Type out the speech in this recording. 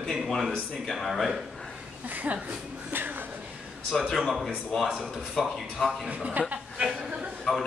Pink, one in the sink, am I right? So I threw him up against the wall. I said, what the fuck are you talking about? I would